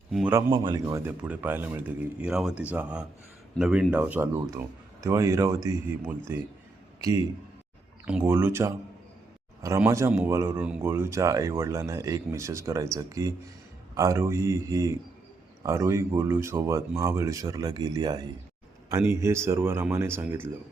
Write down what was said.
मुरांबा मालिकेमध्ये पुढे पाहायला मिळते की इरावतीचा हा नवीन डाव चालू होतो. तेव्हा इरावती ही बोलते की गोलूच्या रमाच्या मोबाईलवरून गोलूच्या आईवडिलांना एक मेसेज करायचा की आरोही गोलूसोबत महाबळेश्वरला गेली आहे आणि हे सर्व रमाने सांगितलं.